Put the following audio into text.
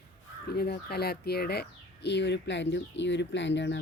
പിന്നെ ഇതാ കലാത്തിയയുടെ ഈ ഒരു പ്ലാന്റും ഈ ഒരു പ്ലാന്റാണ്.